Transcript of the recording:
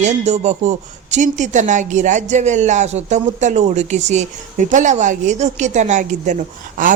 ಎಂದು ಬಹು ಚಿಂತಿತನಾಗಿ ರಾಜ್ಯವೆಲ್ಲ ಸುತ್ತಮುತ್ತಲೂ ಹುಡುಕಿಸಿ ವಿಫಲವಾಗಿ ದುಃಖಿತನಾಗಿದ್ದನು.